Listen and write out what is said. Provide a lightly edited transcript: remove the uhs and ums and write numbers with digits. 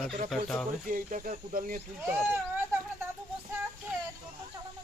কাটা হবে। এইটাকে কোদাল নিয়ে তুলতে হবে। দাদু বসে আছে।